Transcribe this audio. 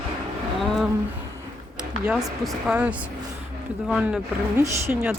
Я спускаюсь в підвальне приміщення.